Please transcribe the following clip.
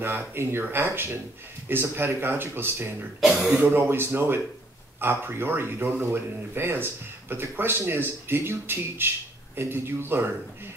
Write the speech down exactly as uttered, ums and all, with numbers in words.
Not in your action is a pedagogical standard. You don't always know it a priori, you don't know it in advance, but the question is, did you teach and did you learn?